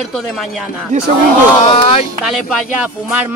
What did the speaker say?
De mañana. 10 segundos. Dale para allá, fumar.